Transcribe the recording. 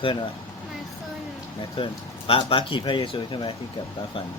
เคิลวะ ไมเคิล ไมเคิลป้าขี่พระเยซูใช่ไหมที่กับป้าฝัน